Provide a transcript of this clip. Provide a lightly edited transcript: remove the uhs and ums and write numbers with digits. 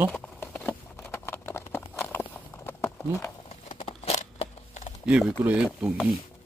응? 얘 왜 그래, 옥동이?